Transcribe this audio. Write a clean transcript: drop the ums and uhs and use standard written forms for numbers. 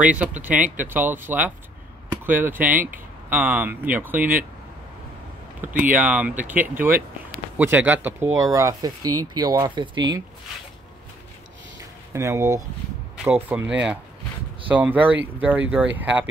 Raise up the tank, that's all that's left. Clear the tank, you know, clean it, put the kit into it, which I got the POR 15, POR15, and then we'll go from there. So I'm very, very, very happy.